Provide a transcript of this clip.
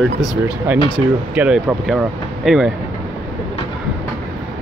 This is weird. I need to get a proper camera. Anyway.